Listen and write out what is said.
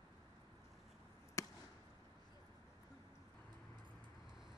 (no speech)